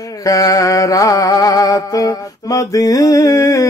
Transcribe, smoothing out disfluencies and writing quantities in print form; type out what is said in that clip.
खैरात मदीने।